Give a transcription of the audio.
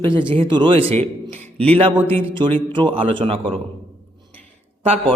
পেজে যেহেতু রয়েছে, লীলাবতীর চরিত্র আলোচনা করো। তারপর।